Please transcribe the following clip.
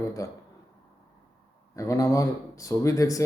কথা। এখন আমার ছবি দেখছে।